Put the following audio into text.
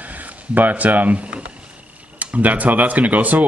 But that's how that's gonna go. So